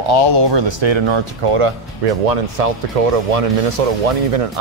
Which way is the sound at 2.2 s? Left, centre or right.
Right.